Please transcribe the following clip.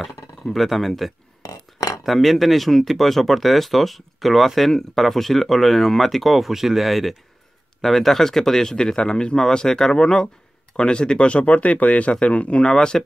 Completamente. También tenéis un tipo de soporte de estos que lo hacen para fusil oleoneumático o fusil de aire. La ventaja es que podéis utilizar la misma base de carbono con ese tipo de soporte y podéis hacer una base.